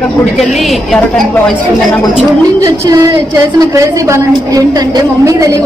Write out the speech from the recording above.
గుడికి వెళ్ళి ఎర్రటంలో ice cream తిన్నాక వచ్చి గుడి నుంచి వచ్చి చేసిన క్రేజీ పని ఏంటంటే మమ్మీకి తెలియకుండా.